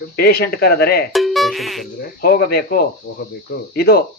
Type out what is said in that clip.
Patient ಕರೆದರೆ patient ಕರೆದ್ರೆ ಹೋಗಬೇಕು. ಹೋಗಬೇಕು. ಇದು.